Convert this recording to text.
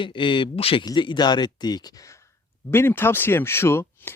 Bu şekilde idare ettik. Benim tavsiyem şu.